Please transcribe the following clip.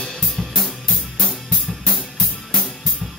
(no speech)